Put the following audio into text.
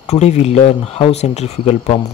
Today we learn how centrifugal pump